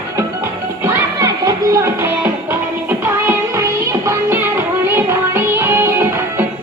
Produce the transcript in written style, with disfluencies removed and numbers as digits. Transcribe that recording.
ઢગલો પ્રેમ કરીશ તો એ નહીં બને રોણી રોણી.